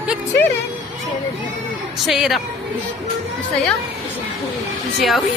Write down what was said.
ياك تشيري شعيرة شنو هي؟ الجهوية.